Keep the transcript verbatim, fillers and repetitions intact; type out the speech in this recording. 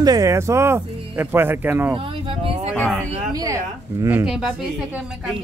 De eso. Sí. Eh, puede ser que no. No, mi papi dice que Ah. sí. Mire, Mm. es que mi papi dice que me cambié.